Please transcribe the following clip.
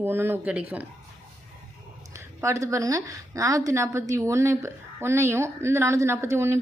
1ன்னு கிடைக்கும். இப்போ அடுத்து பாருங்கள், 441 ஒன்றையும் இந்த 441ஐயும்.